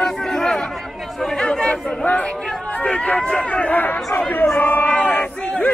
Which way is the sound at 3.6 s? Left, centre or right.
Left.